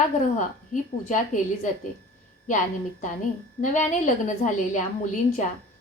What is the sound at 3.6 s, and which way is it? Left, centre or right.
A woman's voice, left.